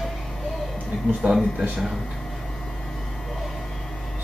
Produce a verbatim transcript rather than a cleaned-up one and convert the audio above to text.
Ik moest daar niet dashen eigenlijk.